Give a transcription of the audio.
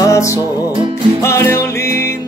Haré un lindo.